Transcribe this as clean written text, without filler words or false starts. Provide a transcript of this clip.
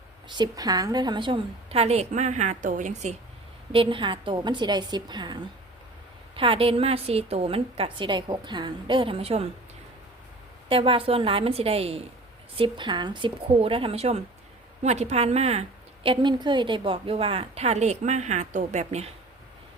10หางเด้อท่านผู้ชม ถ้าเลขมาหาโตจังสิ เด่นหาโตมันสิได้10หาง ถ้าเด่นมา4โตมันก็สิได้6หางเด้อท่านผู้ชม แต่ว่าส่วนหลายมันสิได้10หาง10คู่เด้อท่านผู้ชม งวดที่ผ่านมาแอดมินเคยได้บอกอยู่ว่าถ้าเลขมาหาโตแบบเนี้ย